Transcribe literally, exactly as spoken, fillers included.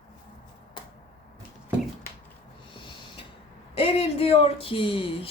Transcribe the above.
Eril diyor ki,